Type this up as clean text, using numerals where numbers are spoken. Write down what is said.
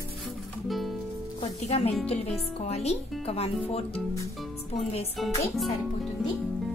కొద్దిగా మెంతులు వేసుకోవాలి. ఒక 1/4 స్పూన్ వేసుకుంటే సరిపోతుంది.